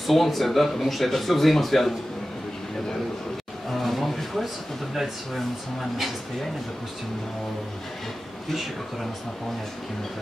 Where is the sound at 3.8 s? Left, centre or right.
Centre.